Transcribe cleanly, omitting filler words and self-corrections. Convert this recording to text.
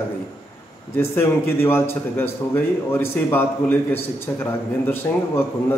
गई, जिससे उनकी दीवार क्षतिग्रस्त हो गई। और इसी बात को लेकर शिक्षक राघवेंद्र सिंह व कुंदन।